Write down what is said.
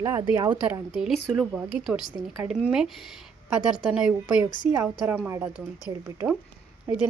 ಅದು ಯಾವ ಥರ ಅಂತೇಳಿ ಸುಲಭವಾಗಿ ತೋರಿಸ್ತೀನಿ. ಕಡಿಮೆ ಪದಾರ್ಥನ ಉಪಯೋಗಿಸಿ ಯಾವ ಥರ ಮಾಡೋದು ಅಂತ ಹೇಳಿಬಿಟ್ಟು. ಇದನ್ನು.